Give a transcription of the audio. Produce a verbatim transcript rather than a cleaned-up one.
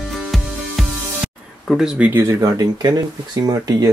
Today's video is regarding Canon Pixma T.